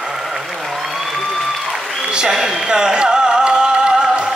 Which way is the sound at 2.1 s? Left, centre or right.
Centre.